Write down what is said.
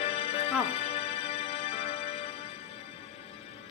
Ok.